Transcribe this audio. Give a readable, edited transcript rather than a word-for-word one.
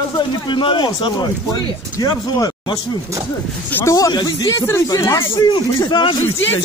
Не повиновение сотрудник полиции. Я обзываю машину. Что? Вы здесь разбираетесь? Машину присаживайтесь.